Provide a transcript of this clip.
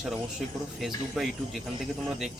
অবশ্যই করো। ফেসবুক বা ইউটিউব যেখান থেকে তোমরা দেখছো।